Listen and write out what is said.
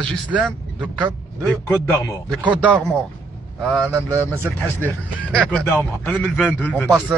Ghislaine de Côtes Des Côtes d'Armor. Des Côtes d'Armor. أنا مازلت حسني. Côtes d'Armor، أنا من 22. On passe.